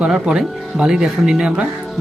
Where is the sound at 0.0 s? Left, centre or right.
Centre.